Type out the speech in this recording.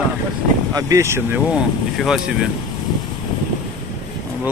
Обещанный, о, нифига себе.